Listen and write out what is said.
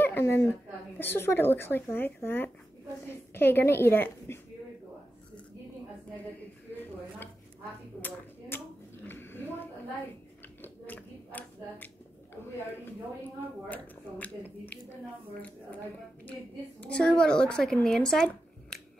And then this is what it looks like that. Okay, gonna eat it. Spirit to us. It's giving us negative spirit. We're not happy to work, you know? We want a life that give us the, we are enjoying our work, so we can give you the numbers. We are alive. But this This is what it looks like in the inside.